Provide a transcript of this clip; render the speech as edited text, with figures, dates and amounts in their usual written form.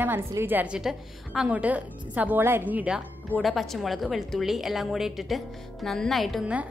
മനസ്സിൽ വിചാരിച്ചിട്ട് അങ്ങോട്ട് സബോള അരിഞ്ഞിടുക. കൂടെ പച്ചമുളക്, വെളുത്തുള്ളി എല്ലാം കൂടെ ഇട്ടിട്ട് നന്നായിട്ടൊന്ന്